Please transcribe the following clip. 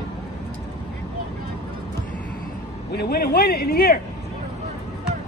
Win it, win it, win it in the air.